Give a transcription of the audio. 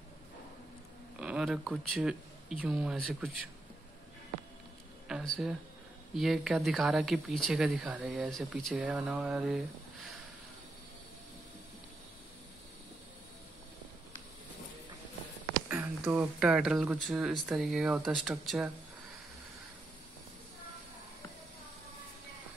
और कुछ यूं ऐसे कुछ ऐसे, ये क्या दिखा रहा है कि पीछे का दिखा रहा है, ऐसे पीछे का बना हुआ है। अरे तो ऑक्टाहेड्रल कुछ इस तरीके का होता है स्ट्रक्चर।